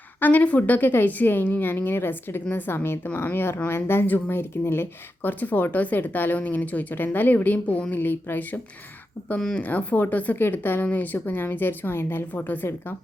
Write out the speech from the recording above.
അങ്ങനെ ഫുഡൊക്കെ കഴിച്ച് കഴിഞ്ഞ് ഞാനിങ്ങനെ റെസ്റ്റ് എടുക്കുന്ന സമയത്ത് മാമി പറഞ്ഞു, എന്തായാലും ചുമ്മാ ഇരിക്കുന്നില്ലേ, കുറച്ച് ഫോട്ടോസ് എടുത്താലോ എന്നിങ്ങനെ ചോദിച്ചോട്ടെ. എന്തായാലും എവിടെയും പോകുന്നില്ല ഈ പ്രാവശ്യം, അപ്പം ഫോട്ടോസൊക്കെ എടുത്താലോ എന്ന് ചോദിച്ചപ്പോൾ ഞാൻ വിചാരിച്ചു ആ എന്തായാലും ഫോട്ടോസ് എടുക്കാം.